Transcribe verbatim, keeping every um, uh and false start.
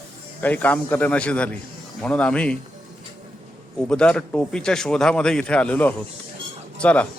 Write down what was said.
काही काम करेनाशी झाली, म्हणून आम्ही उबदार टोपीच्या शोधामध्ये इथे आलेलो आहोत. चला.